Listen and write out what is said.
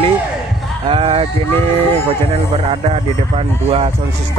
Kini Go Channel berada di depan dua sound system.